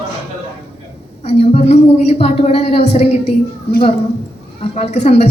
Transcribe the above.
ഞാൻ പറഞ്ഞു, മൂവിയിൽ പാട്ട് പാടാൻ ഒരു അവസരം കിട്ടി എന്ന് പറഞ്ഞു. അപ്പോൾ ആൾക്ക് സന്തോഷം.